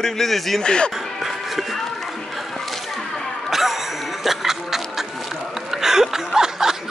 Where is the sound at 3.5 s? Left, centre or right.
Centre.